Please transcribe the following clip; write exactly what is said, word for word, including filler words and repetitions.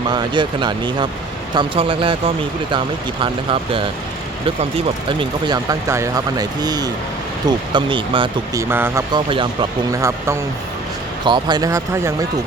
มาเยอะขนาดนี้ครับทำช่องแรก ๆ ก็มีผู้ติดตามไม่กี่พันนะครับ แต่ด้วยความที่แบบแอดมินก็พยายามตั้งใจนะครับ อันไหนที่ถูกตำหนิมาถูกติมาครับ ก็พยายามปรับปรุงนะครับ ต้อง ขออภัยนะครับ ถ้ายังไม่ถูก